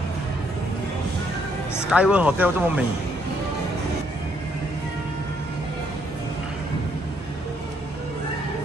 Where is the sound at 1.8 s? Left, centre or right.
Centre.